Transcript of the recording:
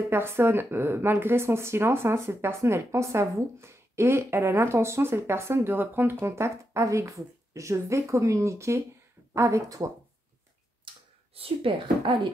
Cette personne, malgré son silence, hein, cette personne, elle pense à vous et elle a l'intention, cette personne, de reprendre contact avec vous. Je vais communiquer avec toi. Super. Allez,